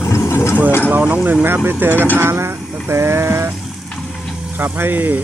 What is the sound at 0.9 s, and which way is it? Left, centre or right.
Speech, right.